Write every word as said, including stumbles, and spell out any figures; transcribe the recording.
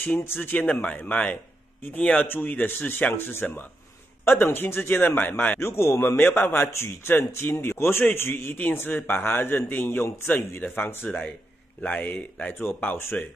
亲之间的买卖一定要注意的事项是什么？二等亲之间的买卖，如果我们没有办法举证金流，国税局一定是把它认定用赠与的方式来来来做报税。